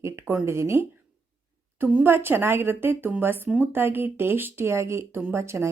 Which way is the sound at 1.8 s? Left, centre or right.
Right.